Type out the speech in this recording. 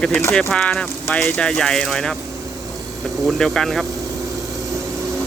กระถินเทพานะครับใบจะใหญ่หน่อยนะครับ ตระกูลเดียวกันครับ